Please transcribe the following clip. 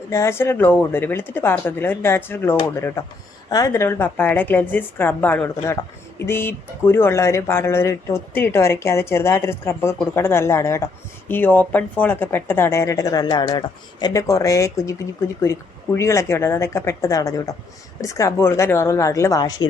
Natural glow കൊണ്ടുവരും. വെളുത്തിട്ട് പാർത്തത്തില്ല, ഒരു natural glow കൊണ്ടുവരും കേട്ടോ. ആദ്യം തന്നെ നമ്മൾ പപ്പായയുടെ ക്ലെൻസിങ് സ്ക്രബാണ് കൊടുക്കുന്നത് കേട്ടോ. ഇത് ഈ കുരു ഉള്ളവർ പാടുള്ളവർ ഇട്ട് ഒത്തിരി ഇട്ട് ഉരയ്ക്കാതെ ചെറുതായിട്ടൊരു സ്ക്രബൊക്കെ കൊടുക്കുകയാണെങ്കിൽ നല്ലതാണ് കേട്ടോ. ഈ ഓപ്പൺ ഫോളൊക്കെ പെട്ടെന്ന് അടയാനായിട്ടൊക്കെ നല്ലതാണ് കേട്ടോ. എന്റെ കുറേ കുഞ്ഞു കുഞ്ഞു കുഞ്ഞു കുഴികളൊക്കെ ഉണ്ട്, അതൊക്കെ പെട്ടെന്ന് അടഞ്ഞു കേട്ടോ. ഒരു സ്ക്രബ് കൊടുക്കുക, നോർമൽ വാട്ടറിൽ വാഷ് ചെയ്ത്.